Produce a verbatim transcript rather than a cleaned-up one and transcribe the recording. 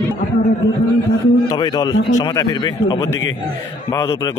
তবেই দল সমতায় ফিরবে। অপরদিকে বাহাদুরপুরের।